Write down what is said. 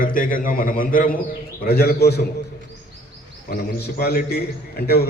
ప్రత్యేకంగా మనమందరము ప్రజల కోసం, మన మున్సిపాలిటీ అంటే ఒక